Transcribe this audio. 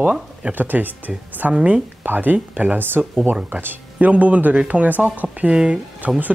Aftertaste, 산미, 바디, 밸런스, 오버롤까지 이런 부분들을 통해서 커피 점수.